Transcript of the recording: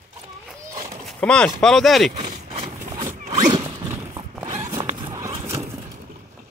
Come on, follow Daddy.